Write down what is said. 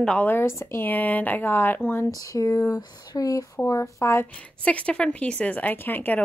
And I got 1, 2, 3, 4, 5, 6 different pieces. I can't get